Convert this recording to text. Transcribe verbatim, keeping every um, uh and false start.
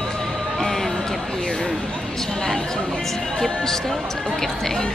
En ik heb hier een saladetje met kip besteld. Ook echt de enige.